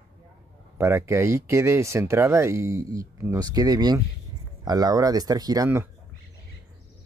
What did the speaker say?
Para que ahí quede centrada y nos quede bien a la hora de estar girando.